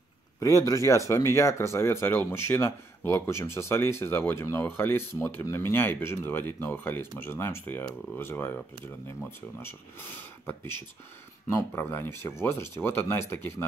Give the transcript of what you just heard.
Привет, друзья, с вами я, красавец, орел, мужчина. Блог «Учимся с Алисой», заводим новых Алис, смотрим на меня и бежим заводить новых Алис. Мы же знаем, что я вызываю определенные эмоции у наших подписчиц. Но, правда, они все в возрасте. Вот одна из таких.